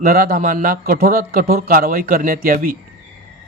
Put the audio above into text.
नराधमांना कठोरात कठोर कारवाई करण्यात यावी.